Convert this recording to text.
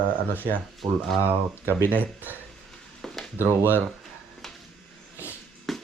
Ano siya, pull out cabinet, drawer.